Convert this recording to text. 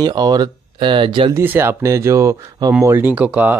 और जल्दी से अपने जो मोल्डिंग को